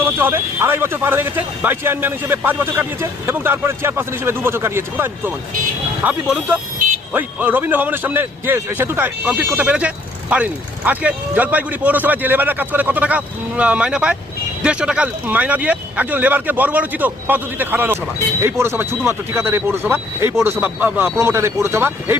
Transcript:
বছর হবে, 2.5 বছর পার হয়ে গেছে। ভাইস চেয়ারম্যান হিসেবে 5 বছর কাটিয়েছে এবং তারপরে চেয়ারপারসন হিসেবে 2 বছর কাটিয়েছে। কোথায় মুক্তমঞ্চ? আপনি বলুন তো, ওই রবীন্দ্র ভবনের সামনে যে সেতুটা কমপ্লিট করতে পেরেছে? পারেনি। আজকে জলপাইগুড়ি পৌরসভায় যে লেবাররা কাজ করে কত টাকা মাইনা পায়? 150 টাকা মাইনা দিয়ে একজন লেবারকে বর্বরচিত পদ্ধতিতে খাটানো সভা। এই পৌরসভা শুধুমাত্র ঠিকাদারের পৌরসভা, এই পৌরসভা প্রমোটারের পৌরসভা, এই।